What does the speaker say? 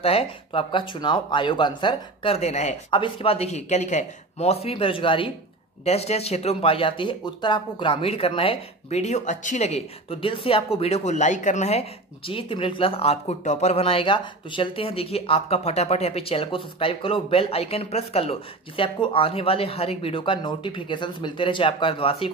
है तो आपका चुनाव आयोग आंसर कर देना है। अब इसके बाद देखिए क्या लिखा है, मौसमी बेरोजगारी डैश डैश क्षेत्रों में पाई जाती है। उत्तर आपको ग्रामीण करना है। वीडियो अच्छी लगे तो दिल से आपको वीडियो को लाइक करना है। जीत मिडिल क्लास आपको टॉपर बनाएगा। तो चलते हैं, देखिए आपका फटाफट यहाँ पे चैनल को सब्सक्राइब करो, bell icon press कर लो, जिससे आपको आने वाले हर एक वीडियो का नोटिफिकेशन मिलते रहे, चाहे आपका अर्धवार्षिक।